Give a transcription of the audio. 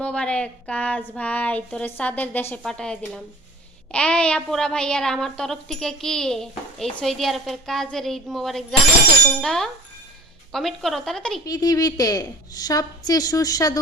মোবারক কাজ ভাই, তোরে চাঁদের দেশে পাঠায় দিলাম। এই আপুরা ভাইয়ারা, আমার তরফ থেকে কি এই সৌদি আরবের কাজের ঈদ মোবারক জানাইছো তোমরা? কমেন্ট করো তাড়াতাড়ি। পৃথিবীতে সবচেয়ে সুস্বাদু।